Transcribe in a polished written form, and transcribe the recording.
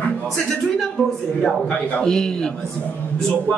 Se tetulina mboozi eri awo. Kale kankubuulire amazima. Nze.